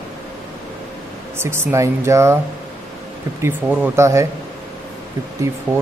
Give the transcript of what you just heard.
6 9 जा 54 होता है, 54।